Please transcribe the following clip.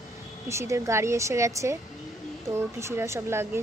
পিসিদের গাড়ি এসে গেছে, তো পিসিরা সব লাগেজ।